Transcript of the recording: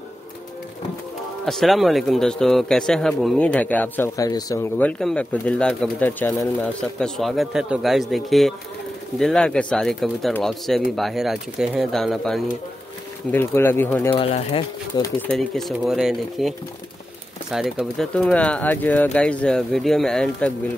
अस्सलाम वालेकुम दोस्तों, कैसे हैं आप? उम्मीद है कि आप सब खैरियत से होंगे। Welcome back to Dildar Kabutar channel में आप सबका स्वागत है। तो गाइस देखिए, दिलदार के सारे कबूतर लॉफ्ट से अभी बाहर आ चुके हैं। दाना पानी बिल्कुल अभी होने वाला है। तो किस तरीके से हो रहे हैं देखिए सारे कबूतर। तो मैं आज गाइस वीडियो में एंड तक।